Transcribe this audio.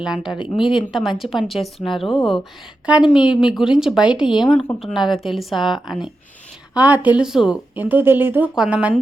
అంటారు, మీరు ఇంత మంచి పని చేస్తున్నారు, కానీ మీ గురించి బయట ఏమనుకుంటున్నారో తెలుసా అని. తెలుసు, ఎందుకు తెలీదు. కొంతమంది.